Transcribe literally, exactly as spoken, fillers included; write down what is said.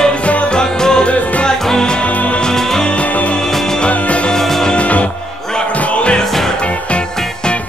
Rock and roll is like me. Rock and roll is.